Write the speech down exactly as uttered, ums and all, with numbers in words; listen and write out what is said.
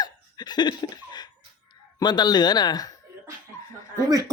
มันตันเหลือนะ กูไม่